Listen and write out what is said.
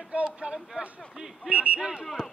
Go, Callum, press.